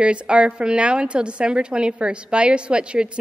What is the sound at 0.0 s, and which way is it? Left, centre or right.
A woman's voice, right.